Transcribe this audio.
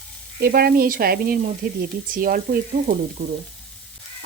এবার আমি এই সয়াবিনের মধ্যে দিয়ে দিচ্ছি অল্প একটু হলুদ গুঁড়ো।